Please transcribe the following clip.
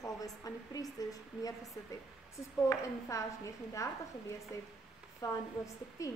Gawes aan die priesters neergesit het, soos Pa in vers 39 gelees het van hoofstuk 10.